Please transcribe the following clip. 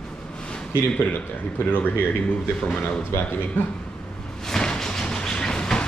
He didn't put it up there. He put it over here. He moved it from when I was vacuuming.